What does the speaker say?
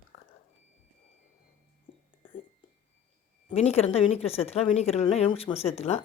Vinegar இருந்தால் vinegar சேர்த்துக்கலாம், vinegar இல்லைன்னா எலுமிச்சம்பழம் சேர்த்துக்கலாம்.